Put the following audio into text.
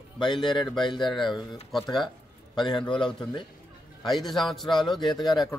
బయలుదేరాడు కొత్తగా 15 రోజులు అవుతుంది. 5 సంవత్సరాలు గీత గారు ఎక్కడ